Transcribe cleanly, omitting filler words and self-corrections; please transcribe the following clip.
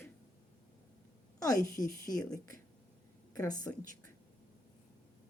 Ой, фіфілик, красунчик.